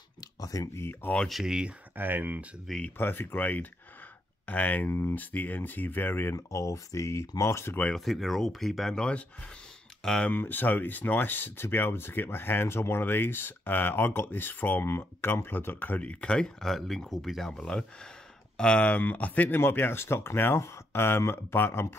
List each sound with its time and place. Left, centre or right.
1.3 s speech: centre
2.0 s speech: right
3.0 s speech: left
6.3 s speech: left
7.9 s speech: centre
8.9 s speech: left
10.3 s speech: left
14.9 s speech: left
16.0 s speech: left; by 17.5 s centre
17.5 s speech: centre
18.8 s speech: left
19.6 s speech: left
20.5 s speech: left